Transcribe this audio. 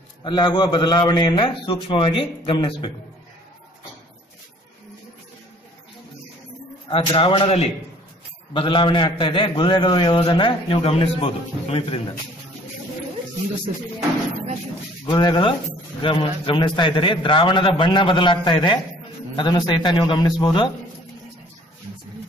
ಅಲ್ಲಾಗುವ ಬದಲಾವಣೆಯನ್ನ ಸೂಕ್ಷ್ಮವಾಗಿ ಗಮನಿಸಬೇಕು. ಆ ದ್ರಾವಣದಲ್ಲಿ ಬದಲಾವಣೆ ಆಗ್ತಾ ಇದೆ. ಗುಳ್ಳೆಗಳು ಇರೋದನ್ನ ನೀವು ಗಮನಿಸಬಹುದು. ಸಮೀಪದಿಂದ ಗುಳ್ಳೆಗಳು ಗಮನಿಸ್ತಾ ಇದ್ದೀರಿ. ದ್ರಾವಣದ ಬಣ್ಣ ಬದಲಾಗ್ತಾ ಇದೆ, ಅದನ್ನು ಸಹಿತ ನೀವು ಗಮನಿಸಬಹುದು.